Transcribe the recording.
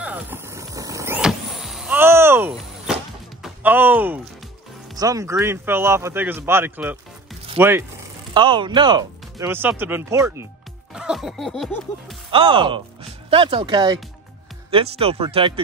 Oh! Oh! Something green fell off. I think it was a body clip. Wait. Oh, no. It was something important. Oh. That's okay. It's still protected.